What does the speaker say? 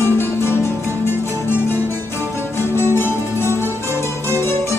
(no speech)